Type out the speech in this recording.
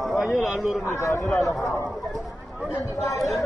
Nyela lor ni ta nyela la.